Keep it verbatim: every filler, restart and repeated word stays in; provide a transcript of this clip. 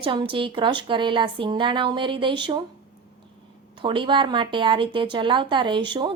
ચમચી ક્રશ કરેલા સિંગદાણા ઉમેરી દઈશું. થોડીવાર માટે આ રીતે ચલાવતા રહીશું.